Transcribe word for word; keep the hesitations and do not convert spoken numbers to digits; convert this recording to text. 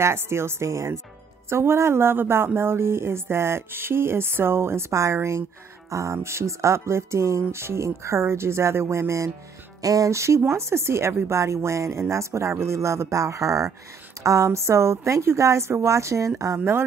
That still stands. So what I love about Melody is that she is so inspiring. Um, she's uplifting. She encourages other women, and she wants to see everybody win. And that's what I really love about her. Um, so thank you guys for watching. Uh, Melody.